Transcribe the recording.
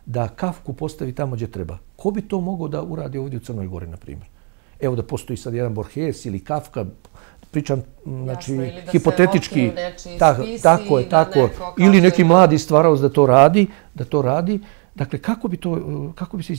Da Kafku postavi tamo gdje treba. Ko bi to mogao da uradi ovdje u Crnoj Gori, na primjer? Evo da postoji sad jedan Borges ili Kafka, pričam, znači, hipotetički, tako je, tako, ili neki mladi stvaralac da to radi. Dakle, kako bi se